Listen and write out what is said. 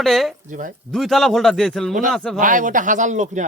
জি ভাই। দুই তালা ভোল্টা দিয়েছিলেন, মনে আছে ভাই? ভাই ওটা হাজার লোক।